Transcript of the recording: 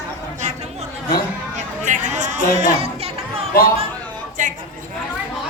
แจกทั้งหมดเลย ฮะ แจกทั้งหมด แจกก่อน บ่ แจก